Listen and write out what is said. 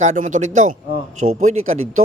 Man to dito. Oh. So pwede ka dito.